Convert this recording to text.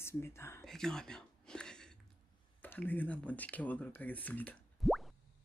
있습니다. 배경화면 반응은 한번 지켜보도록 하겠습니다.